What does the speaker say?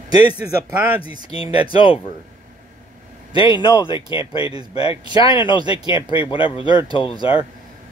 This is a Ponzi scheme that's over. They know they can't pay this back. China knows they can't pay whatever their totals are.